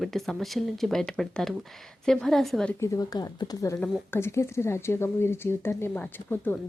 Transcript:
సమస్యల నుంచి బయటపడతారు. సింహరాశి వారికి ఇది ఒక అద్భుత తరుణము. గజకేసరి రాజయోగం వీరి జీవితాన్ని మార్చిపోతూ ఉంది.